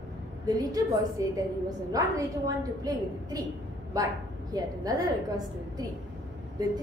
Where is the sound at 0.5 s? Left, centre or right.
Centre.